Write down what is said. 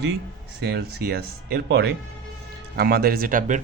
Celsius. এরপরে আমাদের যেটা বের